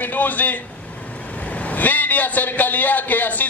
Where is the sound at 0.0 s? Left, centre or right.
Left.